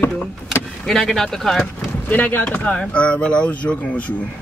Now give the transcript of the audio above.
Do. You're not getting out the car. You're not getting out the car. All right, bro, I was joking with you.